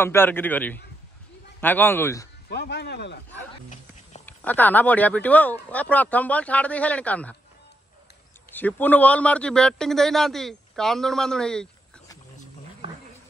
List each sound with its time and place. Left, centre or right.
0.0 s a man's voice: centre
2.5 s speech: left
4.3 s a man's voice: centre
8.5 s a man's voice: centre